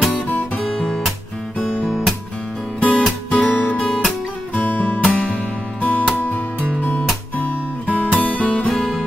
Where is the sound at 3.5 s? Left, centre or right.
Left.